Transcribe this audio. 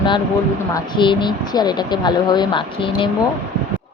আর হলুদ মাখিয়ে নিচ্ছি আর এটাকে ভালোভাবে মাখিয়ে নেব।